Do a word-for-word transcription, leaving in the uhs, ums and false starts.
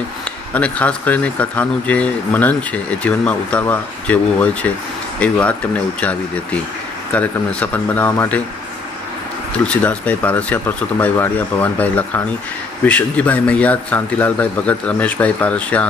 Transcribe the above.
અને ખાસ કરીને કથાનું જે મનન છે એ જીવનમાં ઉતારવા જેવું હોય છે એવી વાત તેમને ઉચ્ચારી હતી. કાર્યક્રમને સફળ બનાવવા માટે તુલસીદાસભાઈ પારસિયા, પરસોત્તમભાઈ વાડિયા, ભવાનભાઈ લખાણી, વિશનજીભાઈ મૈયાત, શાંતિલાલભાઈ ભગત, રમેશભાઈ પારસિયા.